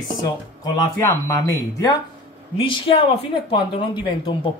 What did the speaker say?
Adesso con la fiamma media mischiamo fino a quando non diventa un po'